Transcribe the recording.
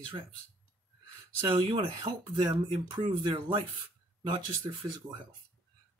Reps. So you want to help them improve their life, not just their physical health.